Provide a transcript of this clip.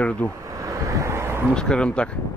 Между, ну скажем так,